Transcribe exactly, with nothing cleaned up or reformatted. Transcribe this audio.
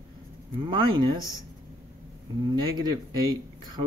minus negative eight.